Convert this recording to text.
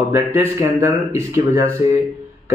और blood test के अंदर इसकी वजह से।